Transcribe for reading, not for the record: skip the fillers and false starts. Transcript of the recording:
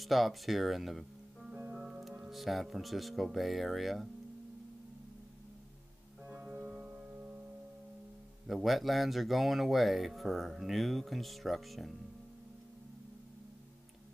Stops here in the San Francisco Bay Area. The wetlands are going away for new construction.